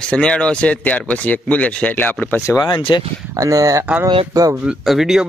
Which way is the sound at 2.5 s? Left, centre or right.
Left.